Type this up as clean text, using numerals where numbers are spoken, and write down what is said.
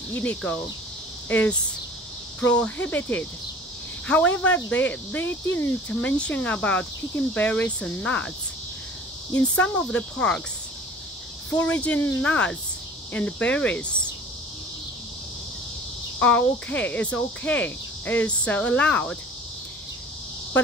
Illegal, is prohibited. However, they didn't mention about picking berries and nuts. In some of the parks, foraging nuts and berries are okay, it's okay, it's allowed. But